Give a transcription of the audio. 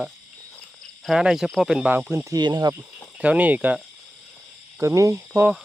หาได้เฉพาะเป็นบางพื้นที่นะครับ แถวนี้ก็มีพอ